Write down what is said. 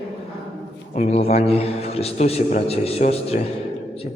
Umiłowani w Chrystusie, bracia i siostry.